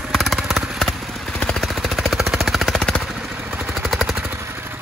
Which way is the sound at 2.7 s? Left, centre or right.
Centre.